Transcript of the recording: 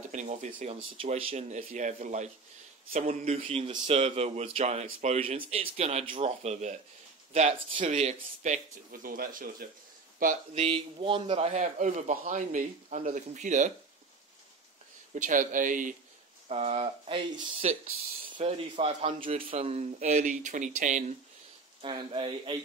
Depending obviously on the situation. If you have like someone nuking the server with giant explosions, it's gonna drop a bit. That's to be expected with all that sort of shit. But the one that I have over behind me under the computer, which has a A6 3500 from early 2010 and a